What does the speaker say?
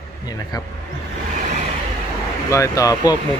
นี่นะครับ รอยต่อพวกมุม